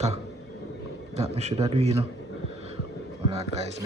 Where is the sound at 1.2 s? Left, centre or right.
Right.